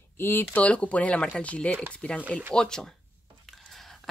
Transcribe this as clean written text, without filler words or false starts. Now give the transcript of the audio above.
Y todos los cupones de la marca Gillette expiran el 8.